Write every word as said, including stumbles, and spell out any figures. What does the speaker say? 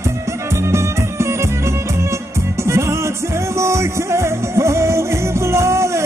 Ja djevojke volim plave.